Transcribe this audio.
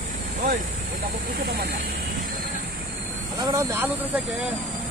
ಓಯ್, ಒಂದು ಅಮ್ಮ ಪೂಸೆ ತಮ್ಮಲ್ಲ. ಅಲ್ಲ, ಮ್ಯಾಲ ಉದ್ರಸಕ್ಕೆ.